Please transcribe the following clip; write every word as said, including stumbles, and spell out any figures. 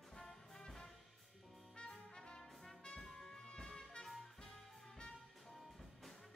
(no speech)